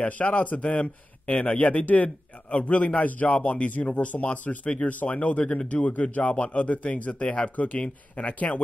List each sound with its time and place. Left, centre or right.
0.0 s a man's voice: left